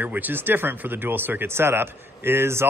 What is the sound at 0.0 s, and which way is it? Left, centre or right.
Speech, right.